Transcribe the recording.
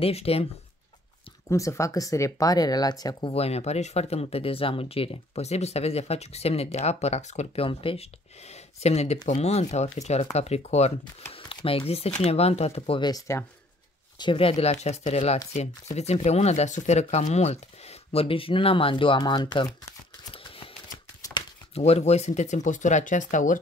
Gândește cum să facă să repare relația cu voi. Mi-apare și foarte multă dezamăgire. Posibil să aveți de face cu semne de apă, rac, scorpion, pești, semne de pământ, taur, fecioară, capricorn. Mai există cineva în toată povestea. Ce vrea de la această relație? Să fiți împreună, dar suferă cam mult. Vorbim și nu un amant de o amantă. Ori voi sunteți în postura aceasta, ori